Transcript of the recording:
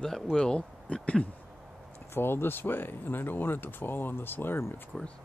That will fall this way, and I don't want it to fall on the solarium, of course.